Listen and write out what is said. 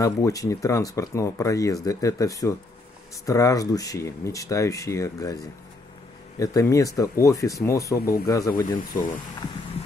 Обочине транспортного проезда. Это все страждущие, мечтающие о газе. Это место офис Мособлгаза в Одинцово.